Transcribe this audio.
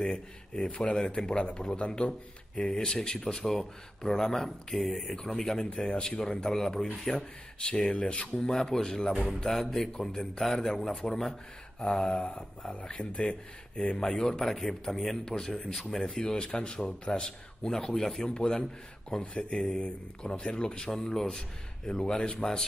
Fuera de la temporada. Por lo tanto, ese exitoso programa que económicamente ha sido rentable a la provincia, se le suma pues la voluntad de contentar de alguna forma a la gente mayor para que también, pues, en su merecido descanso tras una jubilación puedan conocer lo que son los lugares más.